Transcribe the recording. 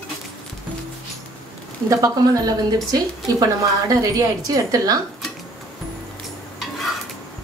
இந்த பக்கமும் நல்லா வெந்துடுச்சு. இப்போ நம்ம அடை ரெடி ஆயிடுச்சு, எடுத்துடலாம்.